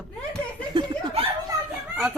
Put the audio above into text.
Neredeyse giriyor.